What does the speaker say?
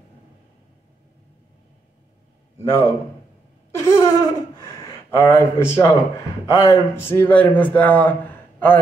No. All right, for sure. All right, see you later, Mr. Al. All right.